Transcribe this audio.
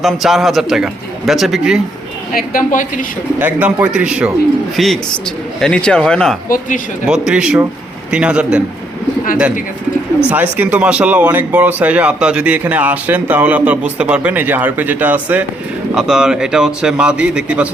দাম 4000 টাকা। বেচা বিক্রি? একদম 3500। একদম 3500 ফিক্সড, এর নিচে আর হয় না? 3200। 3200, 3000 দেন। দেন। আচ্ছা, ঠিক আছে। সাইজ কিন্তু মাশাআল্লাহ অনেক বড় সাইজে। আপনারা যদি এখানে আসেন তাহলে আপনারা বুঝতে পারবেন। এই যে হারপে যেটা আছে আপনার, এটা হচ্ছে মাদি, দেখতে পাচ্ছেন।